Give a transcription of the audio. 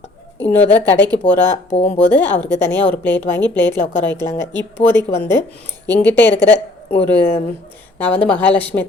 இன்னொரு தடவை கடைக்கு போகும்போது அவருக்கு தனியாக ஒரு பிளேட் வாங்கி பிளேட்டில் உட்கார வைக்கலாங்க. இப்போதைக்கு வந்து எங்கிட்ட இருக்கிற ஒரு நான் வந்து மகாலட்சுமி.